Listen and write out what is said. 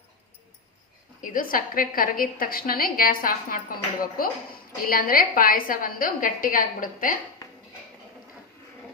ಇದು ಸಕ್ಕರೆ ಕರಗಿದ ತಕ್ಷಣನೇ ಗ್ಯಾಸ್ ಆಫ್ ಮಾಡ್ಕೊಂಡ್ಬಿಡ್ಬೇಕು, ಇಲ್ಲಾಂದರೆ ಪಾಯಸ ಬಂದು ಗಟ್ಟಿಗಾಗ್ಬಿಡುತ್ತೆ.